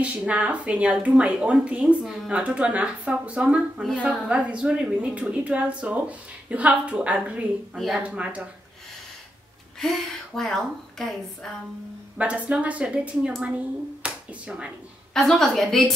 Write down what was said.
Enough yenye I'll do my own things, na watoto wanafaa kusoma, wanafaa kuvaa vizuri, we need to eat well, so you have to agree on that matter. Well, guys, But as long as you're dating your money, it's your money. As long as we are dating.